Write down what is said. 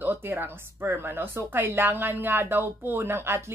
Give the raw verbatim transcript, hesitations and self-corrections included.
O tirang sperm. Ano? So, kailangan nga daw po ng at